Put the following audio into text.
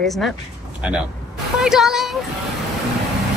Isn't it? I know. Bye, darling.